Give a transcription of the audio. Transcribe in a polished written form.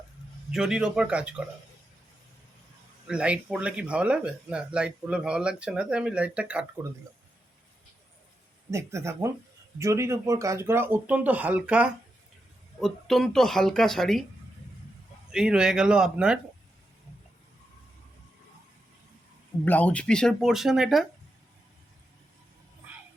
জরির ওপর কাজ করা। লাইট পড়লে কি ভালো লাগবে? না, লাইট পড়লে ভালো লাগছে না, তাই আমি লাইটটা কাট করে দিলাম। দেখতে থাকুন, জরির ওপর কাজ করা, অত্যন্ত হালকা, অত্যন্ত হালকা শাড়ি। এই রয়ে গেল আপনার ব্লাউজ পিসের পোর্শন এটা।